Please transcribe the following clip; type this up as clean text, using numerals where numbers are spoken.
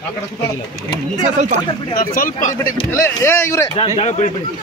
ಸ್ವಲ್ಪ. ಏ ಇವ್ರೆ.